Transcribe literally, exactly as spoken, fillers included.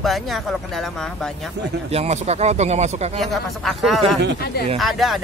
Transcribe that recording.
Banyak kalau kendala mah, banyak banyak. Yang masuk akal atau nggak masuk akal? Yang nggak masuk akal lah. Ada. Iya. Ada, ada.